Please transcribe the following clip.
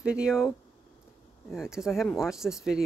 Video, because I haven't watched this video.